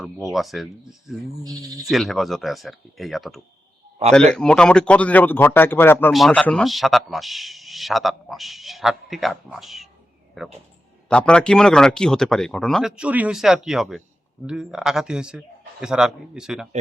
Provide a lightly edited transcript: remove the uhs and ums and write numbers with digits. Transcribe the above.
বউ আছে, জেল হেফাজতে আছে আর কি, এই এতটুকু। তাহলে মোটামুটি কতদিন যাবত ঘরটা একেবারে আপনার মানুষ শূন্য? 7-8 মাস, 7-8 মাস, 7-8 মাস, 7 থেকে 8 মাস এরকম। তা আপনারা কি মনে করেন আর কি হতে পারে এই ঘটনা? এটা চুরি হয়েছে আর কি হবে, ডাকাতি হয়েছে, এছাড়া আর কি কিছুই না।